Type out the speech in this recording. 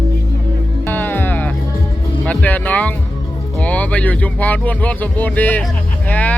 มาเจอน้อง โอ้ไปอยู่ชุมพรอ้วนท้วนสมบูรณ์ดี